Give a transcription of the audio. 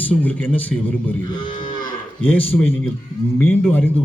உங்களுக்கு என்ன செய்ய விரும்புகிறீர்கள்? இயேசுவை நீங்கள் மீண்டும் அறிந்து.